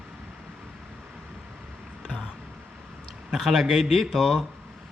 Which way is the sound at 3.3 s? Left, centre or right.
Centre.